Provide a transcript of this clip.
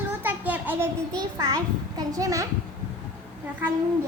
รู้จักเกม Identity 5 กันใช่ไหม เดี๋ยวคัน